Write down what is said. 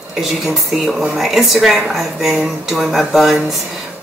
As you can see on my Instagram, I've been doing my buns.